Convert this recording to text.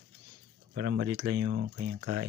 Para maliit lang yung kanyang kain.